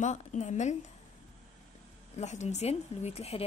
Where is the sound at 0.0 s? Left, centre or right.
Left.